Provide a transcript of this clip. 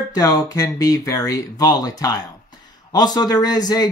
Crypto can be very volatile. Also, there is a